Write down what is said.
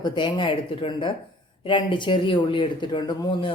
തേങ്ങ എടുത്തിട്ടുണ്ട്, 2 ചെറിയ ഉള്ളി എടുത്തിട്ടുണ്ട്, 3.